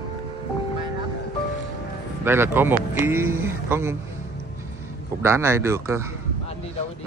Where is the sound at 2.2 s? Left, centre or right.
Centre.